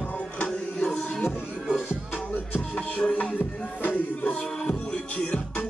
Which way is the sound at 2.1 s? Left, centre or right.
Left.